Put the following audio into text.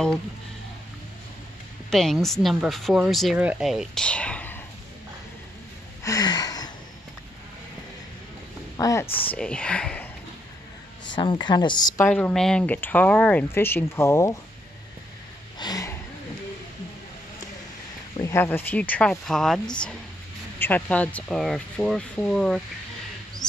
Old things, number 408. Let's see. Some kind of Spider-Man guitar and fishing pole. We have a few tripods. Tripods are 440.